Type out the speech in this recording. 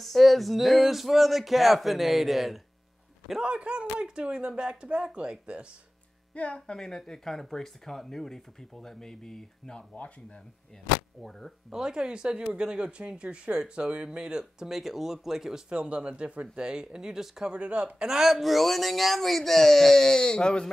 Is News for the Caffeinated. You know, I kind of like doing them back to back like this. Yeah, I mean, it kind of breaks the continuity for people that may be not watching them in order. I like how you said you were going to go change your shirt, so you made it to make it look like it was filmed on a different day, and you just covered it up, and I'm ruining everything! Well, it was